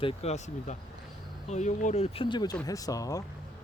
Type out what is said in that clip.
될 것 같습니다. 요거를 편집을 좀 해서.